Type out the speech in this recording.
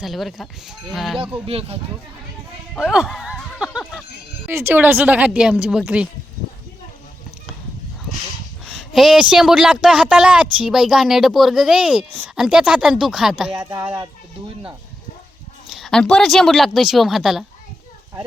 झालं बरं का. दाखव, भेळ खातो. अयो. चिवडा सुद्धा खाते आमची बकरी. हे शेंबूड लागतोय हाताला. अच्छी बाई, घाणेरडं पोरग गे. आणि त्याच हाताने तू खा आता. आता धुईन ना. आणि परत शेंबूड लागतोय शिवम हाताला. अरे.